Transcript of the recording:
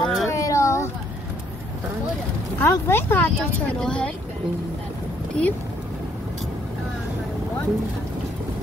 Turtle. I don't think I have the turtle head. Do you?